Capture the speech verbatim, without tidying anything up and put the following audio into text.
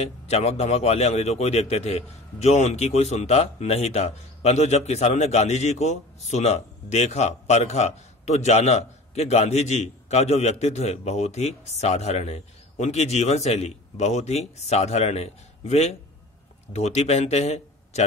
चमक धमक वाले अंग्रेजों को ही देखते थे, जो उनकी कोई सुनता नहीं था। परंतु जब किसानों ने गांधी जी को सुना, देखा, परखा तो जाना कि गांधी जी का जो व्यक्तित्व है बहुत ही साधारण है, उनकी जीवन शैली बहुत ही साधारण है। वे धोती पहनते हैं।